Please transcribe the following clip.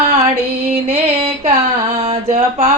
માડીને કાજ.